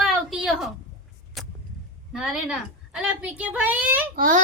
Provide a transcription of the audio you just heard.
આવતી હો. ના રે ના. અલા પીકે ભાઈ. હા.